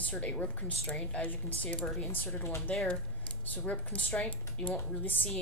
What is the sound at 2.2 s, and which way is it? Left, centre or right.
Speech, left.